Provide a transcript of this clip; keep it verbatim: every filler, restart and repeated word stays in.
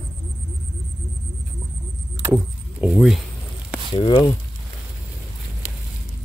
Ui, ui, sướng.